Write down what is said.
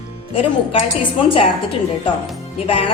ഇതൊരു 3/4 ടീസ്പൂൺ ചേർത്തിട്ടുണ്ട് കേട്ടോ. ഇനി വേണം.